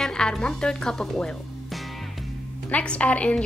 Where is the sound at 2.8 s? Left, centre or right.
Left.